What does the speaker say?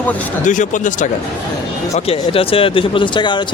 250 টাকা। ওকে, এটা হচ্ছে 250 টাকা। আর হচ্ছে।